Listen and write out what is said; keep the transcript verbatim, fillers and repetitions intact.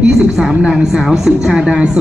ยี่สิบสาม นางสาวสุชาดา